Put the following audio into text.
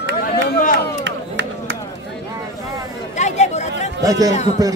Dai Deborah, tranquilla. Dai che recuperi.